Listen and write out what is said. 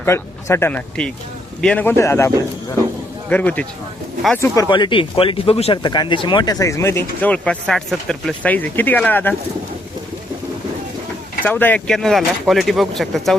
सटाणा, ठीक. बियाणं कोणतं दादा आपलं? घरगुतीचे. हा super quality. Quality बघू शकता कांद्याची, मोठ्या साईज मध्ये, जवळपास 60-70 प्लस साईज आहे. किती गेला दादा? 1491 झाला. क्वालिटी बघू शकता.